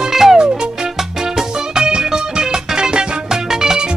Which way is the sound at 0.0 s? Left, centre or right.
Centre.